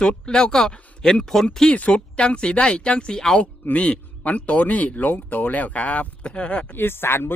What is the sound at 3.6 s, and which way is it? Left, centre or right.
Speech, left.